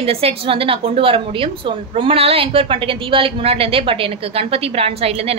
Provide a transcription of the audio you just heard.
இந்த செட்ஸ் வந்து நான் கொண்டு வர முடியும். ஸோ ரொம்ப நாளாக என்கொயர் பண்ணிருக்கேன் தீபாவளிக்கு முன்னாடிலேருந்தே. பட் எனக்கு கணபதி பிராண்ட் சைட்லேருந்து.